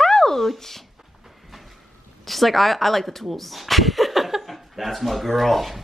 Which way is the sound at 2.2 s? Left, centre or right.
Centre.